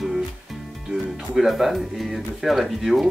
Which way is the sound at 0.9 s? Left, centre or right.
Centre.